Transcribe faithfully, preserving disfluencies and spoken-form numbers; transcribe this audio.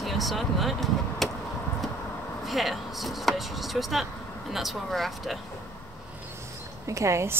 The other side like that. Here, so just literally just twist that, and that's what we're after. Okay.